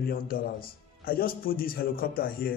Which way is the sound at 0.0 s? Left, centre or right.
Left.